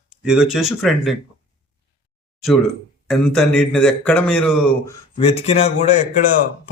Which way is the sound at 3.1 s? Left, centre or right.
Centre.